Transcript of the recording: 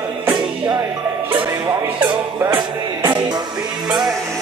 Shorty want me so badly. Be mine.